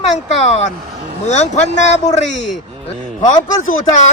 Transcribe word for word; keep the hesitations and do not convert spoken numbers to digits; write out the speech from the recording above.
มังกร เมืองพนาบุรี พร้อมขึ้นสู่ฐาน